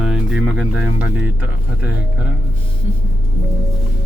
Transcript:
Hindi maganda yung balita, Katekram.